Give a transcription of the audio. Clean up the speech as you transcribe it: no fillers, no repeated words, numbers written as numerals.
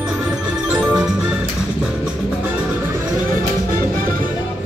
(no speech)